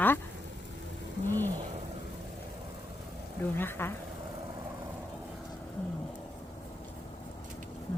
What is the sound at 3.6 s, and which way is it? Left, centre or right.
Speech, centre.